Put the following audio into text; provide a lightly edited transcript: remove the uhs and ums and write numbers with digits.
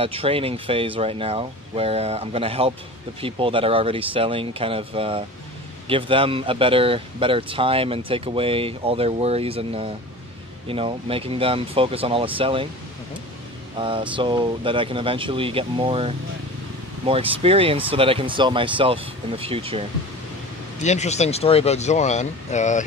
Training phase right now where I'm going to help the people that are already selling, kind of give them a better time and take away all their worries and you know, making them focus on all the selling, so that I can eventually get more experience so that I can sell myself in the future. The interesting story about Zoran,